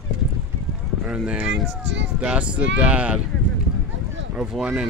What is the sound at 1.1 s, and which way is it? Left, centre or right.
Speech, centre.